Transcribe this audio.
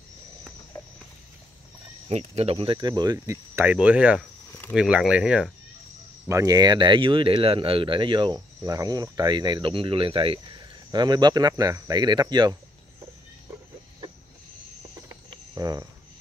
Nó đụng tới cái bưởi, tày bưởi thấy chưa? Nguyên lần liền thấy chưa? Bạo nhẹ để dưới để lên, ừ, để nó vô là không trầy này đụng vô liền trầy. Nó mới bóp cái nắp nè, đẩy cái để nắp vô. À.